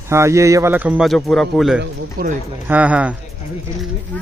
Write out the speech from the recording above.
हाँ, ये वाला खंबा जो पूरा पुल है। पूरा दिख रहा है। हाँ।